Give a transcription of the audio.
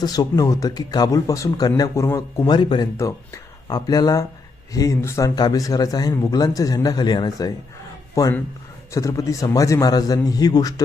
स्वप्न होतं की काबूलपासून कन्याकुमारीपर्यंत आपल्याला हे हिंदुस्थान काबीज करायचं आहे आणि मुघलांच्या झेंड्याखाली आणायचं आहे. पण छत्रपती संभाजी महाराजांनी ही गोष्ट.